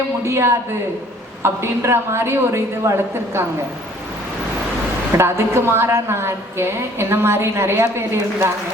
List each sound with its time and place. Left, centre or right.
0.3 s a woman's voice: right
5.1 s a woman's voice: right